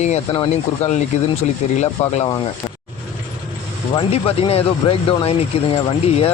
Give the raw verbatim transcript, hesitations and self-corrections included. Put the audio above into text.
எத்தனை வண்டியும் குறுக்கால நிற்குதுன்னு சொல்லி தெரியல, பார்க்கலாம் வாங்க. வண்டி பார்த்தீங்கன்னா ஏதோ பிரேக் டவுன் ஆகி நிற்குதுங்க. வண்டி.